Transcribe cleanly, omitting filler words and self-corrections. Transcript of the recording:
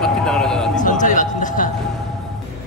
막힌다 그러잖아. 전철이 막힌다.